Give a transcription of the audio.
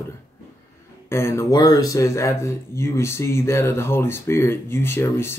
And the word says, after you receive that of the Holy Spirit, you shall